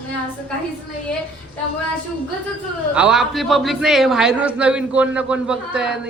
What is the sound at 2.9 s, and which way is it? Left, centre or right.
A man's voice, centre.